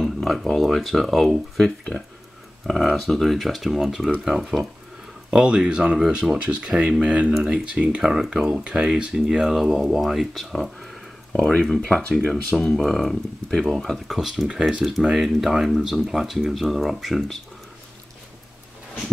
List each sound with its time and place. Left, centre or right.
0.0 s speech: centre
6.3 s speech: right
7.3 s speech: centre